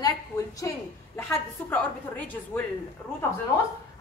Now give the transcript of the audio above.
Neck وال chin لحد ال supraorbital ridges وال root of the nose.